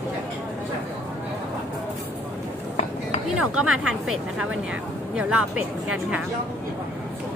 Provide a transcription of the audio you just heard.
พี่หนงก็มาทานเป็ดนะคะวันนี้เดี๋ยวรอเป็ดเหมือนกันค่ะ。